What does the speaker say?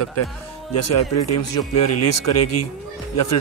सकता है, जैसे आईपीएल टीम्स जो प्लेयर रिलीज़ करेगी या फिर।